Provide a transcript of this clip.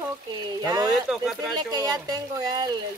Que ya, decirle que ya tengo ya el